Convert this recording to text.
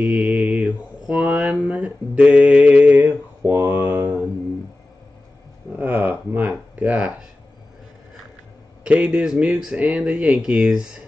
Juan de Juan. Oh my gosh. K. Dismukes and the Yankees.